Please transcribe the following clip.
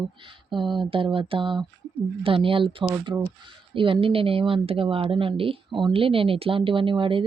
తర్వాత ధనియాల పౌడరు, ఇవన్నీ నేను ఏమి అంతగా వాడనండి. ఓన్లీ నేను ఇట్లాంటివన్నీ వాడేది.